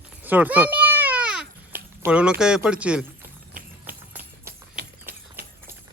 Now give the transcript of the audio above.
सोड सोड, पळू नका, पडशील.